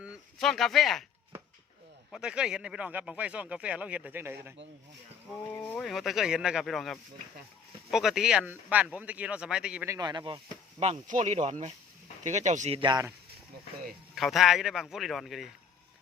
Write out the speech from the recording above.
ซองกาแฟ ว่าแต่เคยเห็นนี่พี่น้องครับ บั้งไฟซองกาแฟ ลาวเฮ็ดได้จังใดจังใด เบิ่ง โอ้ย ว่าแต่เคยเห็นนะครับพี่น้องครับ เบิ่งซะ ปกติอันบ้านผมตะกี้เนาะ สมัยตะกี้เป็นเด็กน้อยนะพ่อ บั้งโฟลิดอนไหม ที่เขาเจ้าฉีดยาน่ะ บ่เคย เข้าท่าอยู่ได้บั้งโฟลิดอนก็ดี